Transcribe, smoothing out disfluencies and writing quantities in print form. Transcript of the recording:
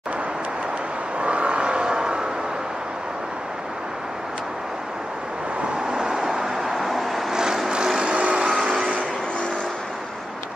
(no speech)